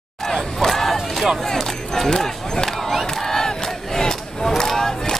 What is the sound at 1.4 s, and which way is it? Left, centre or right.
Speech, centre.